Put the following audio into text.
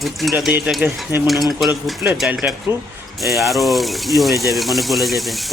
ঘুটনিটা দিয়ে এটাকে এমন এমন করে ঘুটলে ডালটা একটু আরও হয়ে যাবে, মানে গলে যাবে।